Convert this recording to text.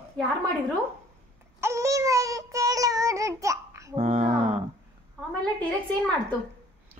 ಯಾರು ಮಾಡಿದ್ರು? ಅಲ್ಲಿ ಬರುತ್ತೆ, ಅಲ್ಲಿ ಬರುತ್ತೆ. ಹಾಂ. ಆಮೇಲೆ ಟಿರೆಕ್ಸ್ ಏನ್ ಮಾಡ್ತು?